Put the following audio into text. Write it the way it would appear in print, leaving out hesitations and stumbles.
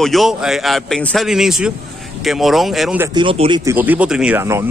Yo pensé al inicio que Morón era un destino turístico tipo Trinidad. No,